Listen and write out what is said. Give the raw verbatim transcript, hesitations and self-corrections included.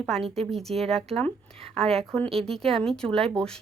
পানিতে ভিজিয়ে রাখলাম। আর এখন এদিকে আমি চুলায় বসিয়ে।